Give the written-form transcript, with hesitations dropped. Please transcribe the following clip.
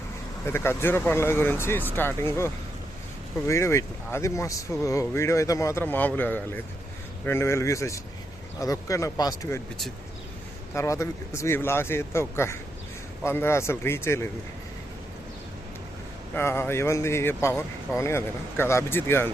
అయితే ఖర్జూర పండ్ల గురించి స్టార్టింగ్లో ఒక వీడియో పెట్టిన, అది మస్తు వీడియో అయితే మాత్రం మామూలుగా కాలేదు, 2000 వ్యూస్ వచ్చినాయి. అదొక్క నాకు పాజిటివ్ అనిపించింది. తర్వాత వ్లాగ్స్ చేస్తే ఒక్క 100 అసలు రీచ్ అయ్యలేదు. ఏమంది పవన్ గాంధీనా కాదు, అభిజిత్ గాంధీ.